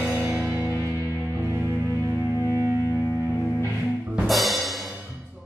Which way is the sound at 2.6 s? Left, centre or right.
Right.